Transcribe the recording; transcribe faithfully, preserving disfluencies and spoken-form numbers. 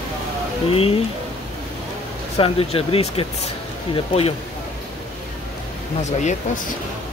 Y sándwich de briskets y de pollo. Unas galletas.